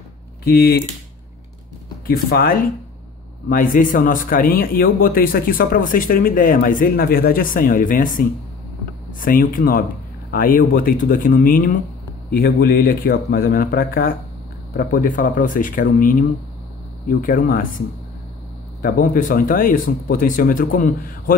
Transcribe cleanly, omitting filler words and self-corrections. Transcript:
Que fale, mas esse é o nosso carinha. E eu botei isso aqui só para vocês terem uma ideia, mas ele na verdade é sem, ó, ele vem assim, sem o knob. Aí eu botei tudo aqui no mínimo e regulei ele aqui, ó, mais ou menos para cá, para poder falar para vocês que era o mínimo e o que era o máximo. Tá bom, pessoal? Então é isso, um potenciômetro comum.